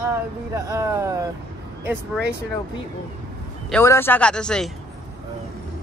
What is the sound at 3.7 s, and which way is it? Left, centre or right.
A man's voice, centre.